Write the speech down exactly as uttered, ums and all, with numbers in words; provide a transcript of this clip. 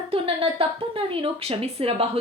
ಮತ್ತು ನನ್ನ ತಪ್ಪನ್ನ ನೀನು ಕ್ಷಮಿಸಿರಬಹುದು.